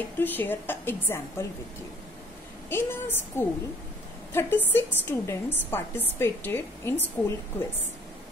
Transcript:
To share an example with you. In our school, 36 students participated in school quiz.